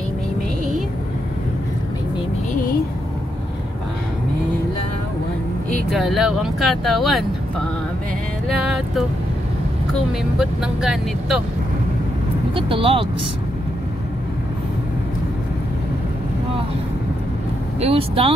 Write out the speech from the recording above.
May, May. May, May, May. Pamela 1. Igalaw ang katawan. Pamela to. Kumimbot ng ganito. Look at the logs. Wow. It was down.